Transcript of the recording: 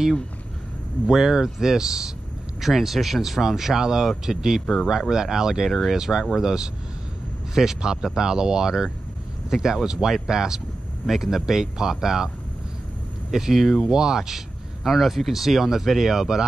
Where this transitions from shallow to deeper, right where that alligator is, right where those fish popped up out of the water. I think that was white bass making the bait pop out. If you watch, I don't know if you can see on the video, but